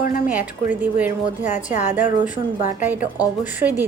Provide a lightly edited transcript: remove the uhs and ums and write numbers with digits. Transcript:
আমি অ্যাড করে দিব। এর মধ্যে আছে আদা রসুন বাটা, এটা অবশ্যই দিতে।